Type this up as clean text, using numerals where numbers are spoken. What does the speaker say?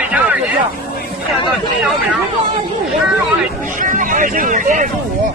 25，25。